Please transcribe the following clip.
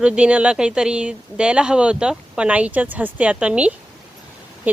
दिनाला काहीतरी द्यायला हवं होतं, पण आईच्याच हस्ते आता मी. हे.